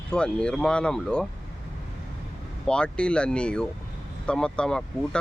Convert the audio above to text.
నిర్మాణంలో పార్టీలన్నియు తమ తమ.